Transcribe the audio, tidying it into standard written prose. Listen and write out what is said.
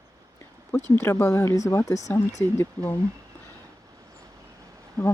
Потім треба легалізувати сам цей диплом.